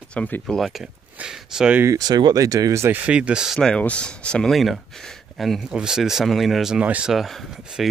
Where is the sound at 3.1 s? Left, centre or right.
Centre.